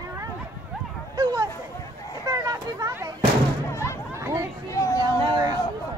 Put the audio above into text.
Who was it? It better not be my baby. I know she ain't down on the ground.